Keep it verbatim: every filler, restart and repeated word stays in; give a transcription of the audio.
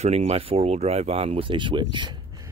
Turning my four-wheel drive on with a switch.